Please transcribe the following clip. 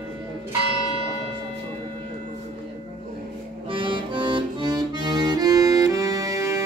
(no speech)